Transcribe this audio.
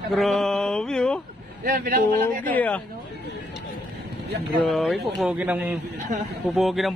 Grabe oh. Yan, pinakamalaki Pogi ah. Grabe, pupogi ng.